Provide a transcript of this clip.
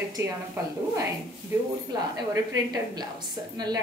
பல்லு அண்ட் பியூட்டிஃபுல்லான ஒரு பிரிண்டட் பிளவுஸ். நல்ல.